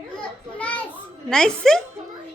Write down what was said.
Nice છે.